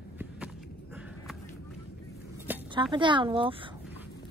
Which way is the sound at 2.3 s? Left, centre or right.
Centre.